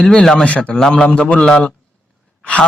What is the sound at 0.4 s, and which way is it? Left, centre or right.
Speech, left.